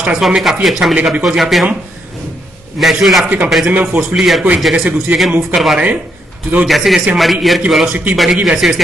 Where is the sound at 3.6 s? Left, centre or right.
Right.